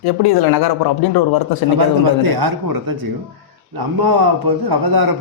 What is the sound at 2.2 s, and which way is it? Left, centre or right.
A man's voice, right.